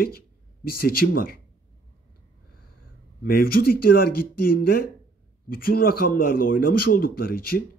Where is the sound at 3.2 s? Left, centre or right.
Left.